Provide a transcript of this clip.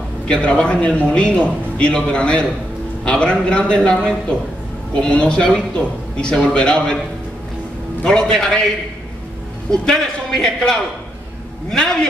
Que trabaja en el molino y los graneros. Habrán grandes lamentos, como no se ha visto ni se volverá a ver. No los dejaré ir. Ustedes son mis esclavos. Nadie